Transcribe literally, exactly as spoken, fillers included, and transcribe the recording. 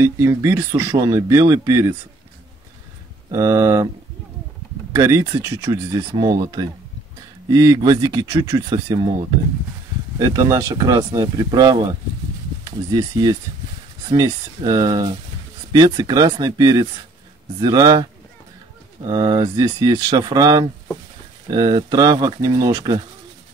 Имбирь сушеный, белый перец, э, корицы чуть-чуть здесь молотой и гвоздики чуть-чуть совсем молотой. Это наша красная приправа. Здесь есть смесь э, специй, красный перец, зира, э, здесь есть шафран, э, травок немножко.